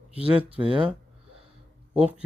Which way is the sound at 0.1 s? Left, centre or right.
Right.